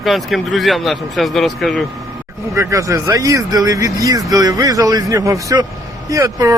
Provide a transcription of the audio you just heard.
Американським друзям нашим, зараз розкажу. Лука каже, заїздили, від'їздили, вижали з нього все і.